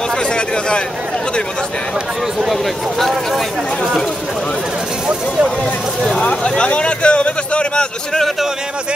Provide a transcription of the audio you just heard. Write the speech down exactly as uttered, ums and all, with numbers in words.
もう少し下がってください。元に戻して。それはそこ危ない。まもなくおみこし通ります。後ろの方は見えません。